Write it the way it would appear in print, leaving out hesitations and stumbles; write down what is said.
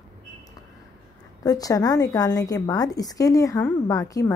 तो चना निकालने के बाद इसके लिए हम बाकी।